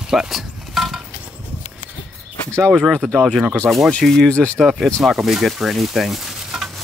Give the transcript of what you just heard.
But I always run at the Dollar General because like once you use this stuff, it's not going to be good for anything.